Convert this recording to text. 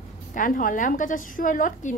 การถอนแล้วมันก็จะช่วยลดกลิ่น